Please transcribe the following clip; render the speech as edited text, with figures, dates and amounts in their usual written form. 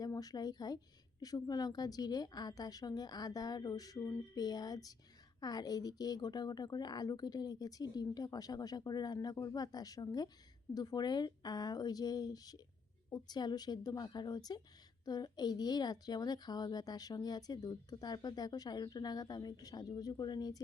মশলাই খাই, একটু শুকনো লঙ্কা, জিরে, আর তার সঙ্গে আদা, রসুন, পেঁয়াজ, আর এইদিকে গোটা গোটা করে আলু কেটে রেখেছি। ডিমটা কষা কষা করে রান্না করবো, আর তার সঙ্গে দুপুরের ওই যে উচ্ছে আলু সেদ্ধ মাখা রয়েছে, তো এই দিয়েই রাত্রে আমাদের খাওয়া হবে। আর তার সঙ্গে আছে দুধ। তো তারপর দেখো 9:30 নাগাদ আমি একটু সাজুগুজু করে নিয়েছি।